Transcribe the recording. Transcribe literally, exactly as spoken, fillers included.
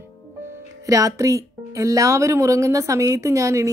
രാത്രി എല്ലാവരും ഉറങ്ങുന്ന സമയത്ത് ഞാൻ എണീ.